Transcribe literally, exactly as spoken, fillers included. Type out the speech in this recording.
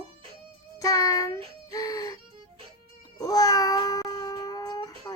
짠! 우와!